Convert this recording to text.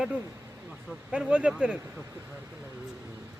అంటుర్రు. కానీ వాళ్ళు చెప్తలేరు.